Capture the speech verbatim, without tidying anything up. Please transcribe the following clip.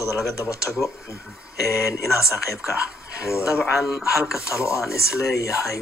Laga daba tago inahaasaa qayb ka ah. Dabcan halka talo aan isleeyahay.